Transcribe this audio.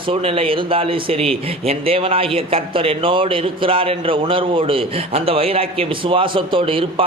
சூழ்நிலை இருந்தாலும் சரி, என் தேவனாகிய கர்த்தர் என்னோடு இருக்கிறார் என்ற உணர்வோடு அந்த வைராக்கிய விசுவாசத்தோடு இருப்பார்.